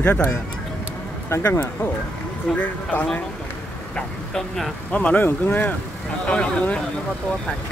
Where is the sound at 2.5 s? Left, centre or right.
Centre.